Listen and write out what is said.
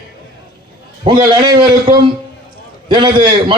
உங்கள் அனைவருக்கும் எனது.